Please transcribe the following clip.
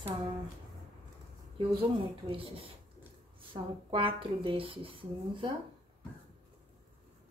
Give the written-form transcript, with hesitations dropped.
Eu uso muito esses. São 4 desses cinza.